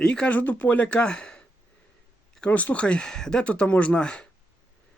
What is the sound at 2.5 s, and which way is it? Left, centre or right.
Speech, left.